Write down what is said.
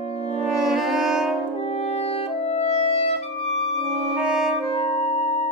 (no speech)